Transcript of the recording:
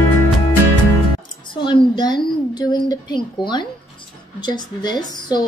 So I'm done doing the pink one, just this. So